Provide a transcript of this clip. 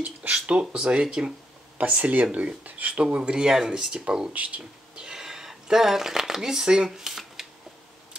Что за этим последует, что вы в реальности получите. Так, весы.